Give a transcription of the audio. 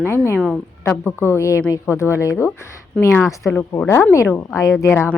మేము డబ్బుకు ఏమీ కొదవలేదు, మీ ఆస్తులు కూడా మీరు అయోధ్య రామ.